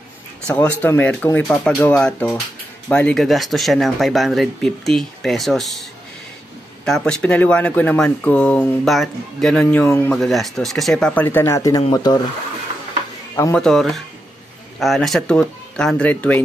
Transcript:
Sa customer, kung ipapagawa to, bali gagastos siya ng 550 pesos. Tapos pinaliwanag ko naman kung bakit ganon yung magagastos. Kasi papalitan natin ng motor. Ang motor, nasa 220.